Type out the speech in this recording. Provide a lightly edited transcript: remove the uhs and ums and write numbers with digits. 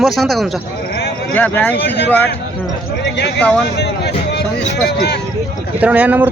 Number सांगता का तुमचा? या 8208572635. मित्रांनो, या नंबर.